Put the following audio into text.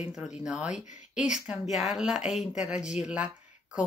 Dentro di noi e scambiarla e interagirla con.